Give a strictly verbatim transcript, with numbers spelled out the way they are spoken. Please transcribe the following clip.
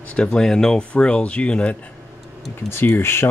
It's definitely a no frills unit. You can see your